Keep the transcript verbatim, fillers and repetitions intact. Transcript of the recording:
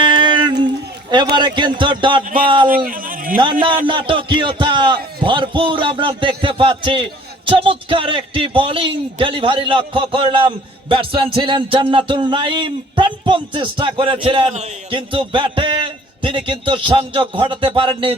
এবারে কিন্তু dot ball, নানা নাটকীয়তা ভরপুর আমরা দেখতে পাচ্ছি। চমৎকার একটি বোলিং ডেলিভারি লক্ষ্য করলাম। ব্যাটসম্যান ছিলেন জান্নাতুল নাইম, প্রাণপণ চেষ্টা করেছিলেন কিন্তু ব্যাটে তিনি কিন্তু সংযোগ ঘটাতে পারেননি।